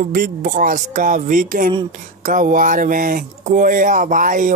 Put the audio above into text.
Big boss का weekend का वार में कोया भाई।